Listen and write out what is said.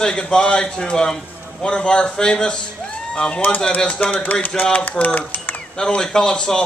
Say goodbye to one of our famous, one that has done a great job for not only Calypsol,